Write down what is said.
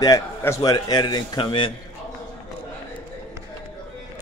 That's where the editing come in.